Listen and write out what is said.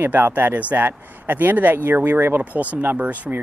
About that is that at the end of that year, we were able to pull some numbers from your